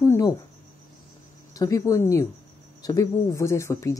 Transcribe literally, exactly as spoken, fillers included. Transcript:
Know. Some people knew. Some people voted for P D.